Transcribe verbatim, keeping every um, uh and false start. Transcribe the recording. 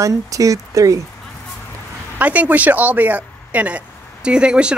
One, two, three. I think we should all be in it. Do you think we should?